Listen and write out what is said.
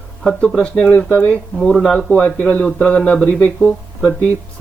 10 ಪ್ರಶ್ನೆಗಳಿರ್ತವೆ. ಮೂರು ನಾಲ್ಕು ವಾಕ್ಯಗಳಲ್ಲಿ ಉತ್ತರಗಳನ್ನು ಬರೀಬೇಕು. ಪ್ರತಿ.